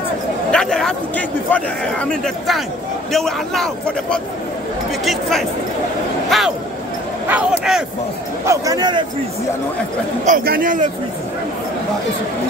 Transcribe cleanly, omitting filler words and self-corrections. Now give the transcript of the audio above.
That they have to kick before the, I mean the time. They will allow for the ball to be kicked first. How? How on earth? Oh, Ghanaian referees. We are not expecting. Oh, Ghanaian referees. But it's